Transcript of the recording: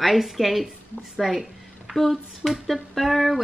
Ice skates, it's like boots with the fur.